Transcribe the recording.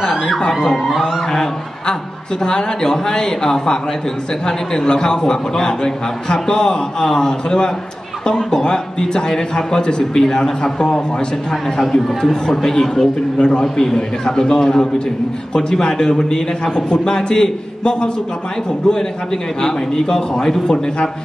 นาดนี้ฝากผม อ่ะสุดท้ายนะเดี๋ยวให้ฝากอะไรถึงเซ็นทรัลนิดนึงแล้วก็ฝากผลงานด้วยครับ ครับก็เขาเรียกว่าต้องบอกว่าดีใจนะครับก็ 70 ปีแล้วนะครับ ก็ขอให้เซ็นทรัลนะครับอยู่กับทุกคนไปอีกโอ้เป็นร้อยๆปีเลยนะครับ แล้วก็รวมไปถึงคนที่มาเดินวันนี้นะครับขอบคุณมากที่มอบความสุขกลับมาให้ผมด้วยนะครับ ยังไงปีใหม่นี้ก็ขอให้ทุกคนนะครับ